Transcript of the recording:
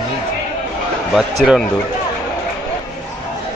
ಬಚ್ಚಿರ ಉಂಡು.